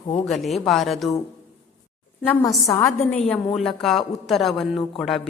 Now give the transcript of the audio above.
ಹೋಗಲೇಬಾರದು. ನಮ್ಮ ಸಾಧನೆಯ ಮೂಲಕ ಉತ್ತರವನ್ನು ಕೊಡಬೇಕು.